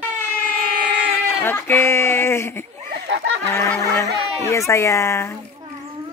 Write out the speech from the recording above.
Oke. Iya sayang.